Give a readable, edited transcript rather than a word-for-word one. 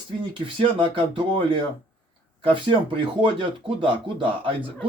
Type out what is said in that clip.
Родственники все на контроле. Ко всем приходят. Куда? Куда?